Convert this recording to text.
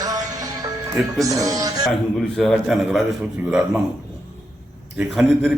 एक हिंगोली शहराच्या नगराध्यक्षपदी विराजमान होतो. एखादी तरी.